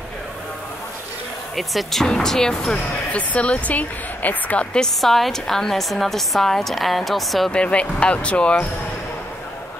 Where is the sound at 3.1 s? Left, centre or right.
Left.